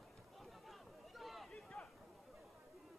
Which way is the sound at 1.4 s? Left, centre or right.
Centre.